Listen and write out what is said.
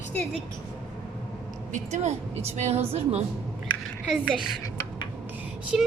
İşledik. Bitti mi? İçmeye hazır mı? Hazır. Şimdi.